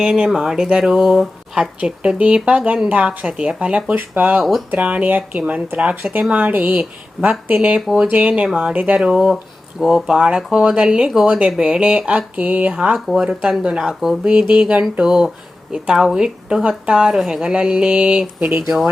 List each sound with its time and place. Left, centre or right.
0.0 s speech: centre
1.8 s speech: centre
8.3 s speech: centre
18.6 s speech: centre